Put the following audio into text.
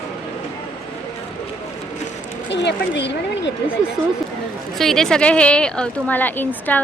हे आपण रीलमध्ये पण घेतलं. सो इथे सगळे हे तुम्हाला इन्स्टा.